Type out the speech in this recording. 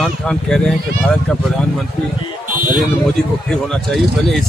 खान कह रहे हैं कि भारत का प्रधानमंत्री नरेंद्र मोदी को फिर होना चाहिए। पहले।